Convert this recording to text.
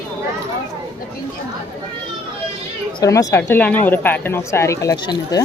So ரொம்ப சட்டிலான ஒரு pattern of saree collection இது.